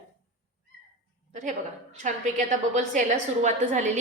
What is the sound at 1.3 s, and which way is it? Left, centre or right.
A woman's voice, right.